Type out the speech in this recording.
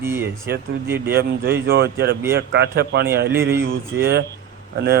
Shetrunji dam જોઈ જો, અત્યારે બે કાંઠે પાણી હાલી રહ્યું છે અને.